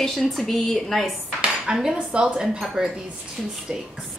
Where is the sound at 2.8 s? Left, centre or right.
Centre.